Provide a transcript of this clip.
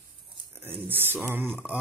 And some